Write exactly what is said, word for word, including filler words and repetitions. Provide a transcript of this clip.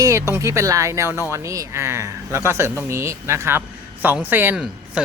นี่ตรงที่เป็นลายแนวนอนนี่อ่าแล้วก็เสริมตรงนี้นะครับสองเซนเสริม